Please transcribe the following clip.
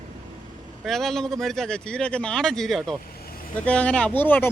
അപ്പോൾ ഏതായാലും നമുക്ക് മേടിച്ചേക്കാം. ചീരയൊക്കെ നാടൻ ചീര കേട്ടോ. ഇതൊക്കെ അങ്ങനെ അപൂർവമായിട്ടോ.